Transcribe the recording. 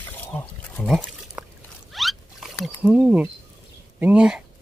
เห็นไหม เป็นไง